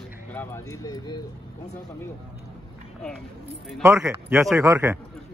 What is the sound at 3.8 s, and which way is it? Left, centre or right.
Speech, centre.